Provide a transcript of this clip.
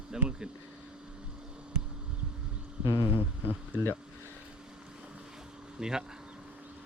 เดี๋ยวมันขึ้น ขึ้นแล้ว นี่ฮะ